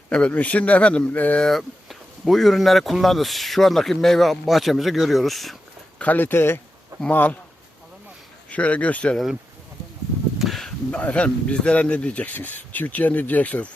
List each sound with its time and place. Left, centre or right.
0.1 s speech: left
1.5 s speech: centre
6.0 s speech: left
7.1 s speech: left
8.4 s speech: left
10.4 s a sound: centre
10.9 s speech: left